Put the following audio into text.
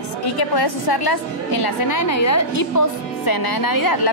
Y que puedes usarlas en la cena de Navidad y post cena de Navidad.